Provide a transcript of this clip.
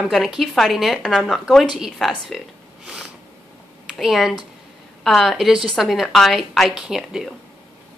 I'm going to keep fighting it, and I'm not going to eat fast food. And it is just something that I can't do.